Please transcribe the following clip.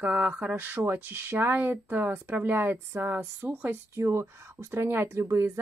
Хорошо очищает, справляется с сухостью, устраняет любые